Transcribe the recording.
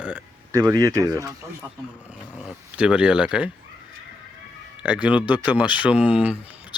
তেবাড়িয়াতে, তেবাড়িয়া এলাকায় একজন উদ্যোক্তা মাশরুম।